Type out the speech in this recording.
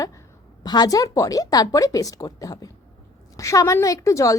ভাজার পরে তারপরে পেস্ট করতে হবে। সামান্য একটু জল।